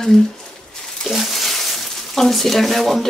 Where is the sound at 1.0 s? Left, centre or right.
Centre.